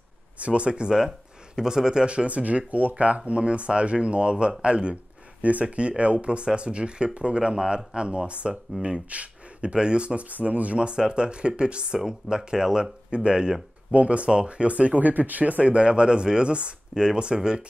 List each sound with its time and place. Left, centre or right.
0.4 s speech: right
2.0 s speech: right
10.3 s speech: right
10.8 s speech: right
12.0 s speech: centre